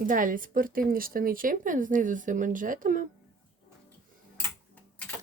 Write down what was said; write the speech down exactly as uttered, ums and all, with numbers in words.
Далі спортивні штани Champion знизу з манжетами.